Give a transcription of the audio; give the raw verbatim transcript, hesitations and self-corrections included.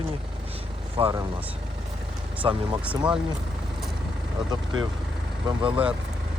Фари у нас самі максимальні. Адаптив B M W L E D.